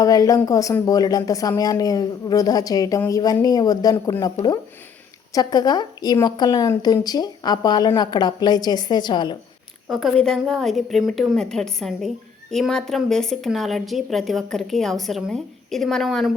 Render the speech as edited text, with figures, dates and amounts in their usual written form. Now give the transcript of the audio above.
వెళ్ళడం కోసం బోలెడంత సమయాన్ని వృధా చేయటం ఇవన్నీ వద్దనుకున్నప్పుడు చక్కగా ఈ మొక్కలను తుంచి ఆ పాలను అక్కడ అప్లై చేస్తే చాలు. ఒక విధంగా ఇది ప్రిమిటివ్ మెథడ్స్ అండి. ఈ మాత్రం బేసిక్ నాలెడ్జి ప్రతి ఒక్కరికి అవసరమే. ఇది మనం.